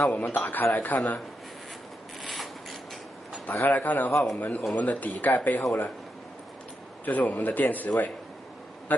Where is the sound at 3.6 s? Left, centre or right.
Left.